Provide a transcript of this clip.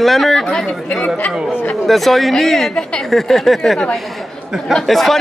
Leonard. That's all you need. It's funny.